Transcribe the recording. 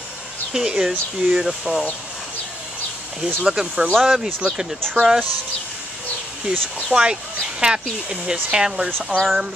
He is beautiful. He's looking for love. He's looking to trust. He's quite happy in his handler's arms.